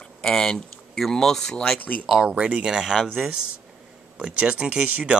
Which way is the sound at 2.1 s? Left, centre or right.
Centre.